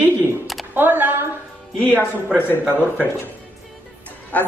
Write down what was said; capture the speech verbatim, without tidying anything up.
Gigi. Hola. Y a su presentador Fercho.